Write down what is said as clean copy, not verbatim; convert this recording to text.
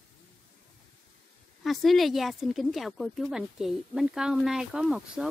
Hoa sứ Lê Gia xin kính chào cô chú và anh chị. Bên con hôm nay có một số.